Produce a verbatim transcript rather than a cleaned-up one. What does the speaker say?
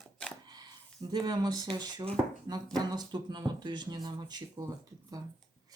Дивимося, що на, на наступному тижні нам очікувати. Так.